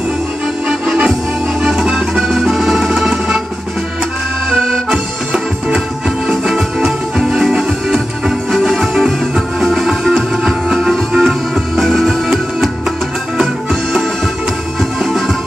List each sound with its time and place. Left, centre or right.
1.6 s music: centre
4.6 s accordion: centre
4.8 s accordion: centre
6.2 s music: centre